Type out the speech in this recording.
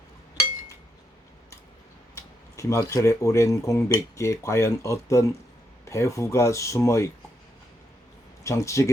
김학철의 오랜 공백기에 과연 어떤 배후가 숨어있고 정치적인.